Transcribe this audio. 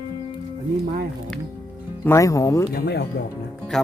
อันนี้ไม้หอม ไม้หอม ยังไม่ออกดอกนะ ครับ